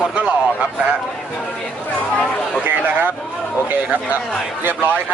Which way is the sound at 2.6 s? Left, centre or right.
Right.